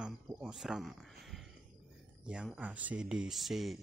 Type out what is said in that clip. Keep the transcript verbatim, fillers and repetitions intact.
Lampu Osram yang A C D C.